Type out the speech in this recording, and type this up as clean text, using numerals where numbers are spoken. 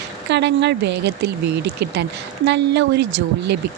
കടങ്ങൾ വേഗത്തിൽ വീടിക്കിട്ടാൻ, നല്ല ഒരു ജോലി ലഭിക്കാൻ.